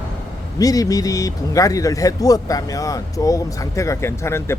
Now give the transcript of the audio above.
미리미리 분갈이를 해 두었다면 조금 상태가 괜찮은데.